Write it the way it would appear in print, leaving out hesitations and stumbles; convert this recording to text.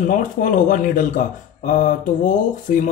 North pole होगा needle का तो वो फीमर।